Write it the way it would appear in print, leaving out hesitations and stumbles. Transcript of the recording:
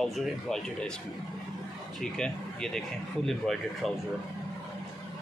Trouser embroidered है इसमें, ठीक है। ये देखें, full embroidered trouser है।